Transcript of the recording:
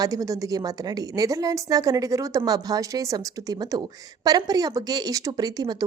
ಮಾಧ್ಯಮದೊಂದಿಗೆ ಮಾತನಾಡಿ, ನೆದರ್ಲ್ಯಾಂಡ್ಸ್ನ ಕನ್ನಡಿಗರು ತಮ್ಮ ಭಾಷೆ, ಸಂಸ್ಕೃತಿ ಮತ್ತು ಪರಂಪರೆಯ ಬಗ್ಗೆ ಇಷ್ಟು ಪ್ರೀತಿ ಮತ್ತು